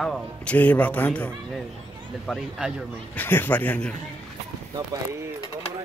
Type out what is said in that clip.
Sí, bastante. Del Paris Saint-Germain. Paris Saint-Germain. No, pues ahí.